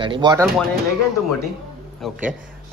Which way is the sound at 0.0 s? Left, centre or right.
Centre.